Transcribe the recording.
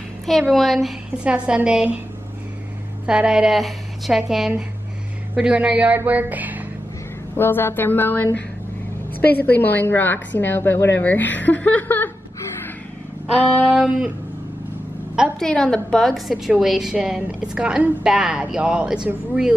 Hey everyone, it's now Sunday. Thought I'd check in. We're doing our yard work. Will's out there mowing. He's basically mowing rocks, you know, but whatever. Update on the bug situation. It's gotten bad, y'all. It's really,